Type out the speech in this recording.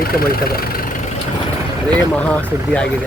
ಮಂಟಪ ಅದೇ ಮಹಾ ಸುದ್ದಿ ಆಗಿದೆ.